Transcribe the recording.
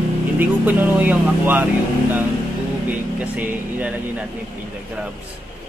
Hindi ko pinuno yung aquarium ng tubig kasi ilalagay natin yung fiddler crabs.